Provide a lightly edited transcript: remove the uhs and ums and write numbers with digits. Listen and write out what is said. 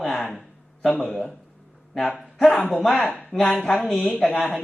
งานเสมอ นะครับถ้าถามผมว่างานครั้งนี้กับงานครั้ง